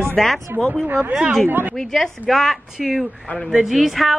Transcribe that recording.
That's what we love to do. We just got to the G's house.